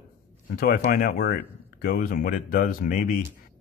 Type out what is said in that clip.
Until I find out where it goes and what it does, maybe.